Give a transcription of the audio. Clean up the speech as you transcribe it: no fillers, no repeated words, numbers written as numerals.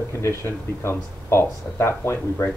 The condition becomes false. At that point, we break